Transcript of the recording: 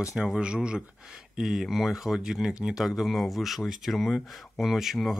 Плеснявый Жужик, и мой холодильник не так давно вышел из тюрьмы. Он очень много